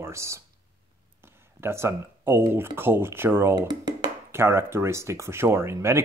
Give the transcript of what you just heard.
That's an old cultural characteristic for sure in many